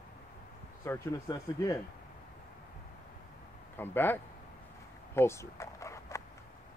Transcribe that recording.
Search and assess again. Come back, holster.